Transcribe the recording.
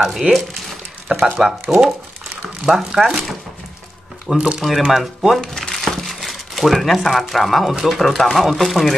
Tepat waktu, bahkan untuk pengiriman pun kurirnya sangat ramah, terutama untuk pengiriman.